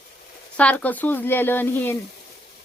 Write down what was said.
सारखं सुजलेलं आणि हिन.